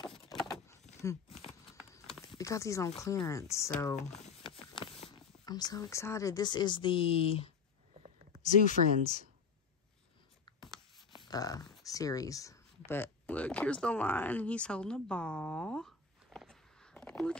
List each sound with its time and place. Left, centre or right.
0.3 s power windows: centre
1.0 s speech: centre
2.3 s speech: centre
4.2 s speech: centre
10.6 s writing: centre
11.1 s a sound: centre